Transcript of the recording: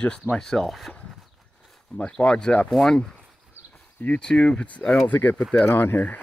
Just myself. My FogZap 1, YouTube, I don't think I put that on here.